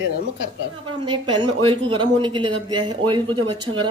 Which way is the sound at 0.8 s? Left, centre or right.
Centre.